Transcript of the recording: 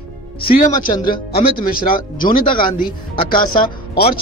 श्री रामचंद्र, अमित मिश्रा, जोनिता गांधी, अकासा और।